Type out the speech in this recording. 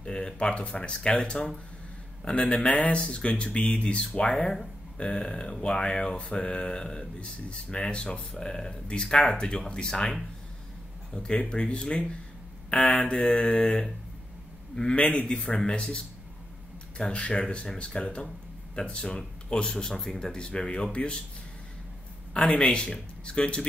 part of an skeleton. And then the mesh is going to be this wire of this mesh of this character you have designed, okay, previously. And many different meshes can share the same skeleton. That's also something that is very obvious. Animation is going to